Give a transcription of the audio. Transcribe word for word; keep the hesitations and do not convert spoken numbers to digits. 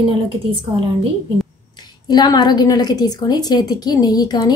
గిన్నెలోకి తీసుకోవాలండి. ఇలా మరో గిన్నెలోకి తీసుకొని చేతికి నెయ్యి కానీ